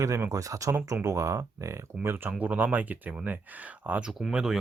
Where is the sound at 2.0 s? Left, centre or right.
Right.